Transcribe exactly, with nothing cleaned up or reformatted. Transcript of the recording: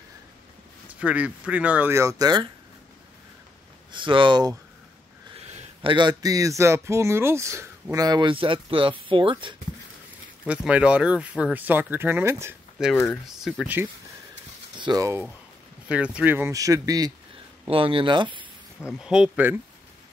It's pretty, pretty gnarly out there. So I got these uh, pool noodles when I was at the fort with my daughter for her soccer tournament. They were super cheap. So I figured three of them should be long enough. I'm hoping.